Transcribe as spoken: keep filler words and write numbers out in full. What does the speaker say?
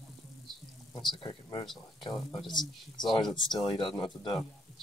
Once the cricket moves, I'll kill it, but it's, as long as it's still, he doesn't know what to do.